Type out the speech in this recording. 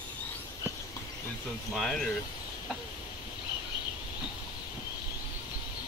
This one's mine or?